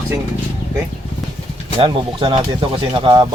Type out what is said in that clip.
Okay. Yan, bubuksan natin ito kasi naka.